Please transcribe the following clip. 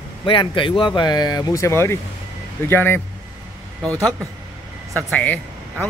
Mấy anh kỹ quá về mua xe mới đi. Được chưa anh em? Nội thất sạch sẽ. Áo.